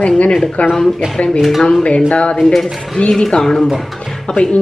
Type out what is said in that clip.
എങ്ങനെ എടുക്കണം, എത്രയും വേണം വേണ്ട, അതിന്റെ രീതി കാണുമ്പോൾ. അപ്പോൾ.